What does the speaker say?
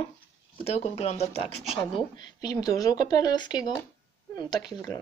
Pudełko wygląda tak z przodu. Widzimy tu orzełka PRL-owskiego. No, taki wygląda.